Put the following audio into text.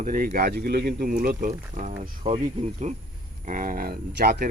আমাদের এই গাছগুলো কিন্তু মূলত সবই কিন্তু জাতের।